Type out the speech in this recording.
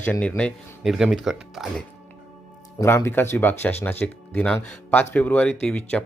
निर्णय निर्गमित करण्यात आले. ग्रामविकास विभाग शासनाचे दिनांक 5 फेब्रुवारी 23च्या.